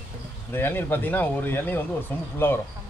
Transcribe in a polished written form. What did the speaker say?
இந்த இளநீர் பார்த்தீங்கன்னா ஒரு இளநீர் வந்து ஒரு சொம்பு ஃபுல்லாக வரும்.